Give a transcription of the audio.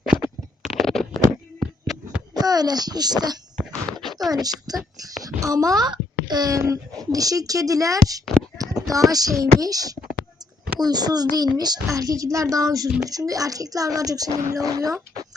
Öyle işte. Öyle çıktı. Ama dişi kediler daha şeymiş. Huysuz değilmiş. Erkek kediler daha huysuzmuş. Çünkü erkekler daha çok sinirli oluyor.